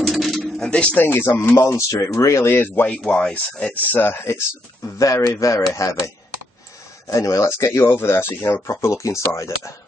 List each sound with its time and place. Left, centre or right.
0.0 s a sound: centre
0.6 s speech: left
0.9 s speech: left
2.4 s speech: left
2.9 s speech: left
4.9 s speech: left
8.6 s speech: left